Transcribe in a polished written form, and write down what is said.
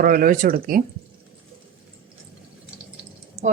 Oil ഒഴിച്ചു കൊടുക്കുക.